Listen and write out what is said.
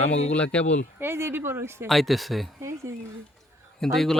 আমাগুলা কেবল এই যে এটি বড় হইছে। আইতেছে, কিন্তু এগুলা।